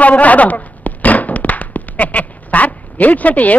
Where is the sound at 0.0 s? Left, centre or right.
Left.